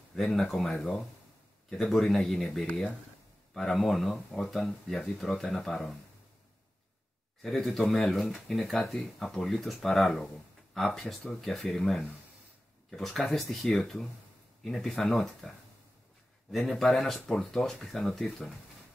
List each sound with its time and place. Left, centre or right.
0.1 s speech: centre
7.4 s speech: centre
16.5 s speech: centre